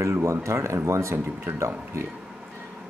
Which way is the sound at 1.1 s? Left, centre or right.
Right.